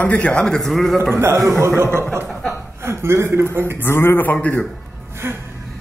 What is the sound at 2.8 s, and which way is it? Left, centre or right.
Speech, right.